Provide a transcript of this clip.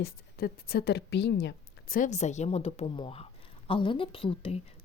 Це терпіння, це взаємодопомога. Але не плутай.